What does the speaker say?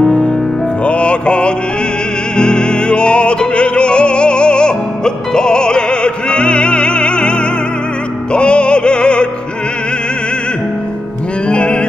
Как они от меня далеки, далеки.